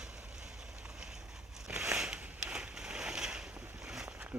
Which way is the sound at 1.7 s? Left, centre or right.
Right.